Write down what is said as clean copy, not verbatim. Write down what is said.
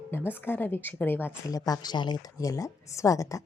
ನಮಸ್ಕಾರ ವೀಕ್ಷಕರೇ, ವಾತ್ಸಲ್ಯ ಪಾಕಶಾಲೆಗೆ ತಮಗೆಲ್ಲ ಸ್ವಾಗತ.